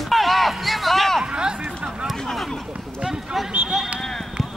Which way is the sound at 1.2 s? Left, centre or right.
Right.